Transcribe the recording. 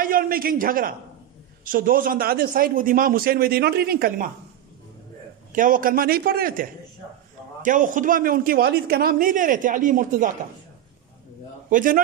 You all making jhagra? So those on the other side with Imam Hussain, were they not reading kalima? क्या वो कलमा नहीं पढ़ रहे थे? क्या वो खुतबा में उनके वालिद का नाम नहीं ले रहे थे, अली मुर्तज़ा का? Were they not?